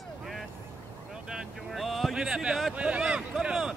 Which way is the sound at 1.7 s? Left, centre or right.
Centre.